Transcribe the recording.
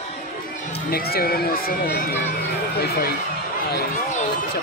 Next ఎవరైనా వస్తే వాళ్ళకి వైఫై.